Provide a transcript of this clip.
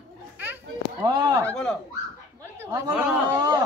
অ। বলো। অ বলো।